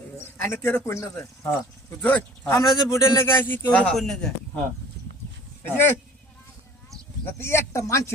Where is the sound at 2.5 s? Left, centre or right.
Left.